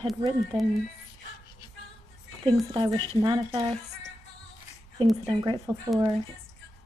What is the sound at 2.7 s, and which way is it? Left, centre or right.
Speech, centre.